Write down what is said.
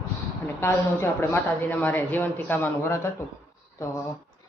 અને કાલનું જો આપણે માતાજીને મારે જીવંતિકામાનું વ્રત હતું તો.